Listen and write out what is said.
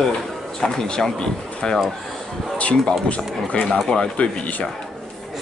产品相比，它要轻薄不少，我们可以拿过来对比一下。